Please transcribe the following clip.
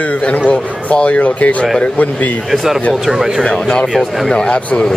And it will follow your location, but it wouldn't be. It's not a full turn-by-turn. No, not a full. No, absolutely.